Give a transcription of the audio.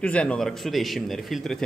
Düzenli olarak su değişimleri, filtre